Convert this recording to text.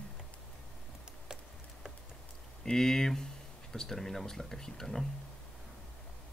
Y pues terminamos la cajita, ¿no?